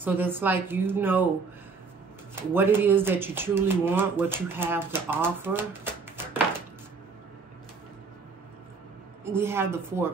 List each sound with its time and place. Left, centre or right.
0.0 s speech: centre
2.5 s speech: centre
9.2 s speech: centre